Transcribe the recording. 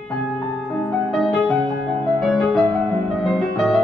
(no speech)